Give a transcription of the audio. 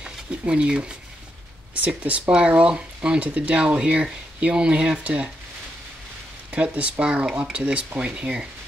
When you stick the spiral onto the dowel here, you only have to cut the spiral up to this point here.